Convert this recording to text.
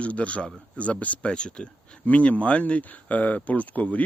Держави забезпечити мінімальний прожитковий.